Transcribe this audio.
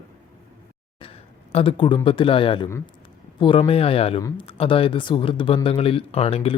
അത് കുടുംബത്തിലായാലും പുറമേയായാലും, അതായത് സുഹൃത്ത് ബന്ധങ്ങളിൽ ആണെങ്കിൽ.